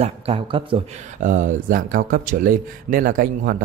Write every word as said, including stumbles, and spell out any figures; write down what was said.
Dạng cao cấp rồi, uh, dạng cao cấp trở lên, nên là các anh hoàn toàn.